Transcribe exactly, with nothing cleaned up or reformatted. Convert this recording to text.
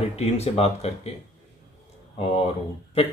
Team से बात करके और।